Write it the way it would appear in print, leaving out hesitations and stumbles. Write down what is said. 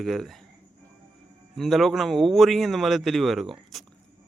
இருக்காது. இந்த அளவுக்கு நம்ம ஒவ்வொருயும் இந்த மாதிரி தெளிவாக இருக்கும்.